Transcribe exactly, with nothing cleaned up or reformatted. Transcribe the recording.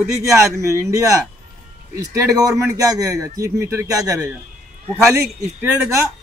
मोदी के हाथ में India, state government क्या करेगा, चीफ मिनिस्टर क्या करेगा? वो खाली स्टेट का।